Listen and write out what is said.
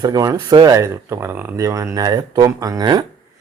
വിസർഗമാണ് സ ആയത് മാറുന്നത്. അന്ത്യമാനായ ത്വം അങ്ങ്.